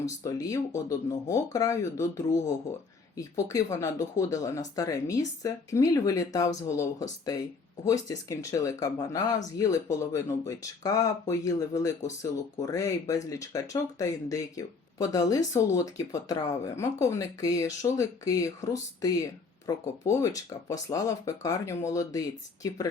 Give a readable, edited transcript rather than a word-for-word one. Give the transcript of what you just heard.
Столів од одного краю до другого, і поки вона доходила на старе місце, хміль вилітав з голов гостей. Гості скінчили кабана, з'їли половину бичка, поїли велику силу курей, безліч качок та індиків. Подали солодкі потрави – маковники, шулики, хрусти. Прокоповичка послала в пекарню молодиць. Ті.